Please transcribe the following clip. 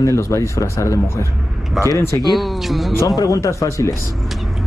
Los va a disfrazar de mujer. ¿Quieren seguir? Son preguntas fáciles.